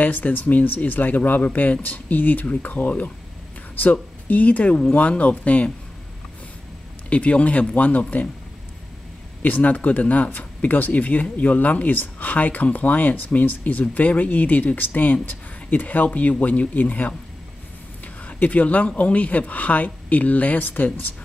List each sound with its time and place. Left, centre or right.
0.0 s speech: left
7.1 s speech: left
9.4 s speech: left